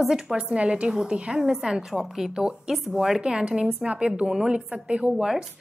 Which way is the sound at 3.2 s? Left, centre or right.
Centre.